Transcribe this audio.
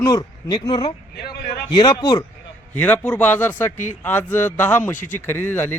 नेकनूर ना, हिरापूर बाजारसाठी आज 10 म्हशीची खरेदी झाली.